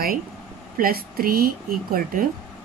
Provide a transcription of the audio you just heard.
Y plus 3 equal to.